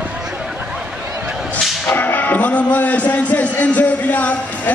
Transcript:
De mannen zijn 6 en 7 jaar.